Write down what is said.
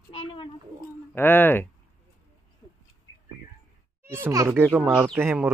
ए, इस मुर्गे को मारते हैं।